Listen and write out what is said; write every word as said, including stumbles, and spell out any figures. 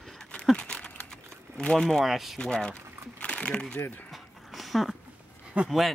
One more, I swear. You already did. When?